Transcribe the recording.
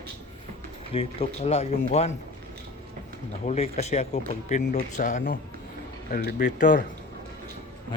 Dito pala yung 1. Nahuli kasi ako pagpindot sa ano, elevator.